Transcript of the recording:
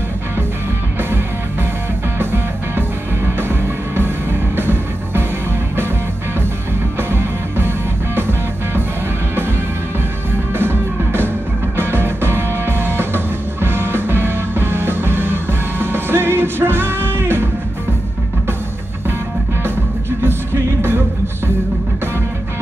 Say you try, but you just can't help yourself.